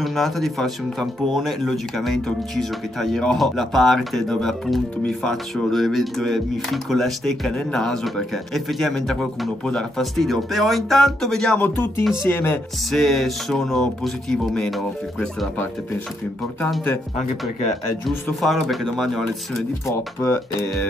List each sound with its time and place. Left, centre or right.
0.0 s speech: centre
11.5 s speech: left
12.9 s speech: centre
18.0 s speech: centre
20.2 s speech: left